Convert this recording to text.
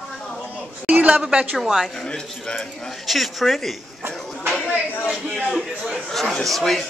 What do you love about your wife? She's pretty. She's a sweet.